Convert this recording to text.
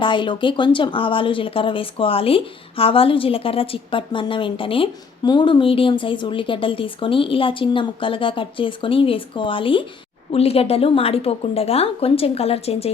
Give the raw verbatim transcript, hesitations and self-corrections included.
కడాయిలోకి కొంచెం ఆవాలు జీలకర్ర వేసుకోవాలి. ఆవాలు జీలకర్ర చిట్పట్మన్న వెంటనే మూడు మీడియం సైజు ఉల్లిగడ్డలు తీసుకొని ఇలా చిన్న ముక్కలుగా కట్ చేసుకొని వేసుకోవాలి. ఉల్లిగడ్డలు మాడిపోకుండా కొంచెం కలర్ చేంజ్.